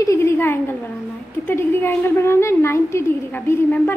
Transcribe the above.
Degree का angle बनाना है। कितने डिग्री का एंगल बनाना है? 90 डिग्री का। भी रिमेंबर।